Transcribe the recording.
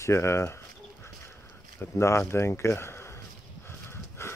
Het nadenken.